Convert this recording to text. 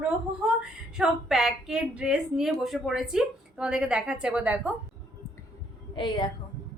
সব packet dress নিয়ে বসে পড়েছি। তোমাদেরকে দেখাচ্ছে একবার, দেখো, এই দেখো।